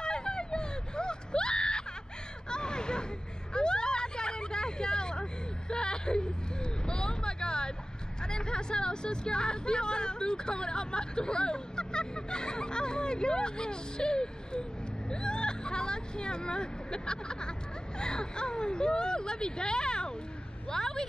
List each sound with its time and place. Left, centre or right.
0.0 s a sound: left
3.5 s vehicle: left
8.2 s speech: left